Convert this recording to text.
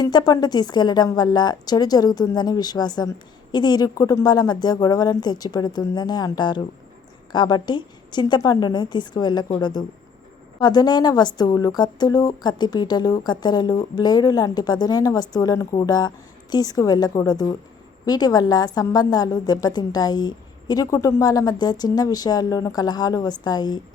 చింతపండు తీసుకెళ్లడం వల్ల చెడు జరుగుతుందని విశ్వాసం. ఇది ఇరు కుటుంబాల మధ్య గొడవలను తెచ్చిపెడుతుందని అంటారు. కాబట్టి చింతపండును తీసుకువెళ్ళకూడదు. పదునైన వస్తువులు, కత్తులు, కత్తిపీటలు, కత్తెరలు, బ్లేడు లాంటి పదునైన వస్తువులను కూడా తీసుకువెళ్ళకూడదు. వీటి వల్ల సంబంధాలు దెబ్బతింటాయి. ఇరు కుటుంబాల మధ్య చిన్న విషయాల్లోనూ కలహాలు వస్తాయి.